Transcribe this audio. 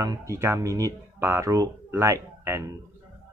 3 minit baru like and.